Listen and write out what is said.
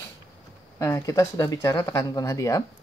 Nah, kita sudah bicara tekanan tanah diam.